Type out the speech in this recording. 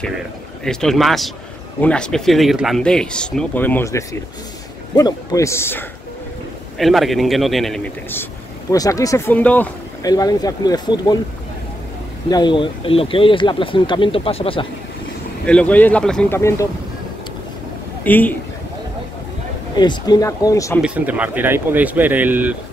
Que ver. Esto es más una especie de irlandés, ¿no? Podemos decir. Bueno, pues el marketing que no tiene límites. Pues aquí se fundó el Valencia Club de Fútbol. Ya digo, en lo que hoy es la Plaza Ayuntamiento, pasa, pasa. En lo que hoy es la Plaza Ayuntamiento y esquina con San Vicente Mártir. Ahí podéis ver el